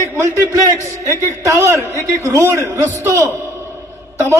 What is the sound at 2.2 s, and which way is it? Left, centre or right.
A man's voice, right.